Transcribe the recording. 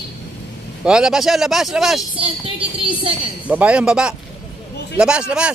Oh, labas yan, labas, labas. And 33 seconds. Baba yan, baba. Labas, labas.